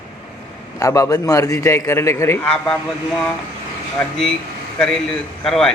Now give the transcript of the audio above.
આ બાબતમાં અરજી ચાય કરેલી ખરી? આ બાબતમાં અરજી કરેલી કરવાની.